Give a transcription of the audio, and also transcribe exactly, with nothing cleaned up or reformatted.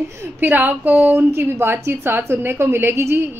फिर आपको उनकी भी बातचीत साथ सुनने को मिलेगी जी।